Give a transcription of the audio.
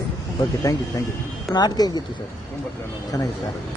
Okay, thank you, thank you. ನಾಟಕ ಹೆಂಗಿತ್ತು sir? ಚೆನ್ನಾಗಿತ್ತಾ?